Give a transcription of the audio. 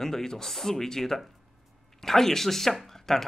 的一种思维阶段，它也是象，但它。